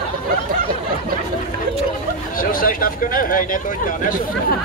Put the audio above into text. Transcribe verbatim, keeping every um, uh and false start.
Seu Sérgio tá ficando é velho, não é doido não, né, seu Sérgio?